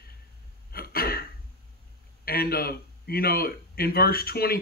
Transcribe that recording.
And, you know, in verse 20.